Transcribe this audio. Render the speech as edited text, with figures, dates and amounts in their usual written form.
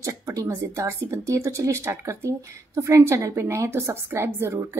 चटपटी मज़ेदार सी बनती है। तो चलिए स्टार्ट करते हैं। तो फ्रेंड, चैनल पे नए हैं तो सब्सक्राइब ज़रूर करें।